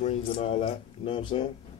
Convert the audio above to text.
Greens and all that. You know what I'm saying?